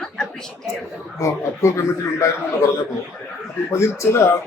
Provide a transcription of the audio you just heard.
Appreciate ചെയ്യാം. അപ്പോൾ ad hoc കമ്മിറ്റിയിൽ ഉണ്ടായിരുന്നു എന്ന് പറഞ്ഞപ്പോൾ അതിൽ ചില